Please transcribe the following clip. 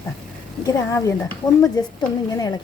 ഭയങ്കര ആവിയുണ്ട. ഒന്ന് ജസ്റ്റ് ഒന്ന് ഇങ്ങനെ ഇളക്കി.